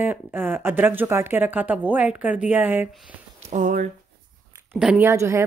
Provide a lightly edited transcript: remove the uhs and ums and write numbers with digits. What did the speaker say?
अदरक जो काट के रखा था वो ऐड कर दिया है और धनिया जो है।